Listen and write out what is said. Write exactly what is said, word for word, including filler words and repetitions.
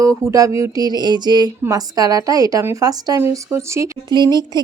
হুডা বিউটির এই যে মাস্কারাটা, এটা আমি first time use করছি। ক্লিনিক থেকে।